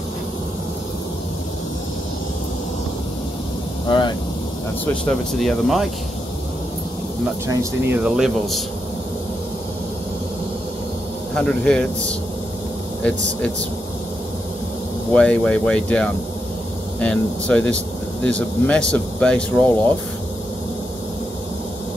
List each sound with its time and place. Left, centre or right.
3.8 s a sound: centre
5.0 s speech: centre
7.4 s speech: centre
11.3 s speech: centre
15.1 s speech: centre